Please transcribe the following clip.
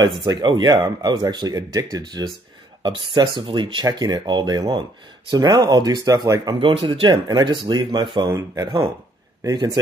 It's like, oh yeah, I was actually addicted to just obsessively checking it all day long. So now I'll do stuff like I'm going to the gym and I just leave my phone at home. Now you can say,